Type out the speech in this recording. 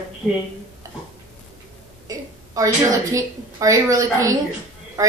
King. Are you really king? Are you really king? Are